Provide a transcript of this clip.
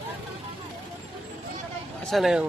Asa na yung